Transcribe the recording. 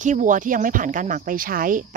ขี้วัวที่ยังไม่ผ่านการหมักไปใช้